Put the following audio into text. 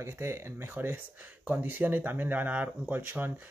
Que esté en mejores condiciones. También le van a dar un colchón.